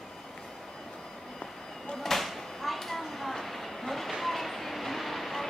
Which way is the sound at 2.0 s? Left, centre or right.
Centre.